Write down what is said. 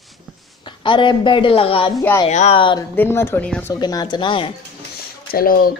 अरे बेड लगा दिया यार, दिन में थोड़ी ना सो के नाचना है। चलो।